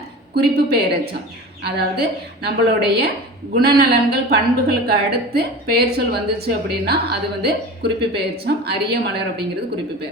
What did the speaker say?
குறிப்பு பெயரெச்சம். அதாவது நம்மளுடைய குணநலன்கள் பண்புகளுக்கு அடுத்து பெயர் சொல் வந்துச்சு அப்படின்னா அது வந்து குறிப்பு பெயரெச்சம். அரிய மலர் அப்படிங்கிறது குறிப்பு பெயர்.